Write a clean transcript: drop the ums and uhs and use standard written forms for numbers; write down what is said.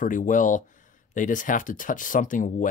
pretty well. They just have to touch something wet.